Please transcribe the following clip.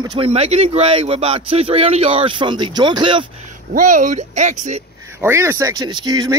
Between Macon and Gray, we're about 200-300 yards from the Joycliff Road exit, or intersection, excuse me.